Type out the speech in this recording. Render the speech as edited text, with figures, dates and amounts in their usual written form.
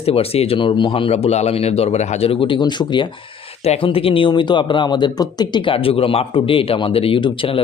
পারছি, এই জন্য মহান রাব্বুল আলামিনের দরবারে হাজারো কোটি গুণ শুক্রিয়া। তো এখন থেকে নিয়মিত আপনারা আমাদের প্রত্যেকটি কার্যক্রম up to date আমাদের ইউটিউব চ্যানেল।